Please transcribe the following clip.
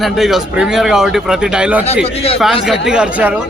అంటే ఈరోజు ప్రీమియర్ కాబట్టి ప్రతి డైలాగ్ కి ఫ్యాన్స్ గట్టిగా అరిచారు.